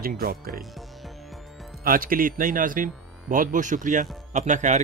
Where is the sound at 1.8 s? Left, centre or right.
Right.